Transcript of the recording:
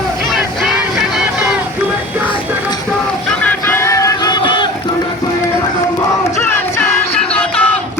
শুভেচ্ছা স্বাগত। সম্রাট ভাইয়ের আগমন। শুভেচ্ছা স্বাগত।